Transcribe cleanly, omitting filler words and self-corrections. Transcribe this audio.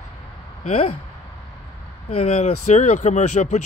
Huh? And at a cereal commercial, put